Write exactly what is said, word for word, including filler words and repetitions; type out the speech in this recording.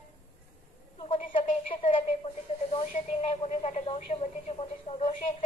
एकोणतीस एक एकशे चौऱ्याहत्तर, एकोणतीस सत्तर, दोनशे तीन एकोणतीस आठ, दोनशे बत्तीस, एकोणतीस नऊ, दोनशे.